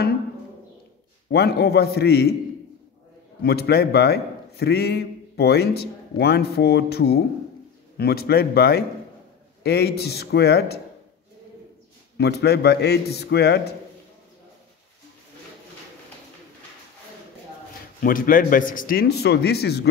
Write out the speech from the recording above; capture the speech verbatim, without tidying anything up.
one over three multiplied by three point one four two multiplied by eight squared multiplied by eight squared multiplied by sixteen. So this is going